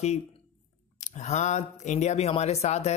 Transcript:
कि हाँ, इंडिया भी हमारे साथ है।